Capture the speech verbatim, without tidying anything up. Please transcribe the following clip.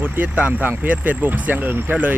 ผู้ติดตามทางเพจ เฟซบุ๊ก เสียงเอิงเที่ยวเลย